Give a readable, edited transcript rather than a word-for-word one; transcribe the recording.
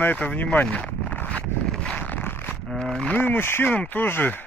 На это внимание. Ну и мужчинам тоже.